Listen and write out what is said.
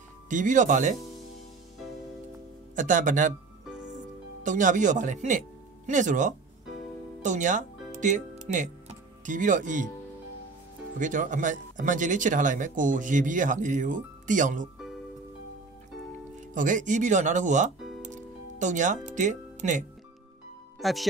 D ပြီးတော့ဗာလဲအတန်ဘန3ညပြီးတော့ဗာလဲ2 2ဆိုတော့3ည1 2 D ပြီးတော့ E။ Okay ကျွန်တော်အမှန်ခြစ်လေးခြစ်ထားလိုက်မယ်ကိုရေးပြီးတဲ့ဟာလေးတွေကိုသိအောင်လို့။ Okay E ပြီးတော့နောက်တစ်ခုက3ည1 2 F။